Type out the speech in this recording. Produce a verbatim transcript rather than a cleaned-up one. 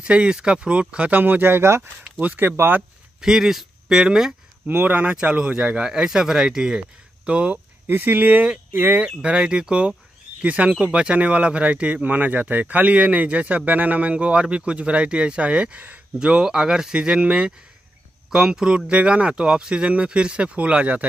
जैसे ही इसका फ्रूट ख़त्म हो जाएगा उसके बाद फिर इस पेड़ में मोर आना चालू हो जाएगा, ऐसा वैरायटी है। तो इसीलिए ये वैरायटी को किसान को बचाने वाला वैरायटी माना जाता है। खाली ये नहीं, जैसा बनाना मैंगो और भी कुछ वैरायटी ऐसा है जो अगर सीजन में कम फ्रूट देगा ना तो ऑफ सीजन में फिर से फूल आ जाता है।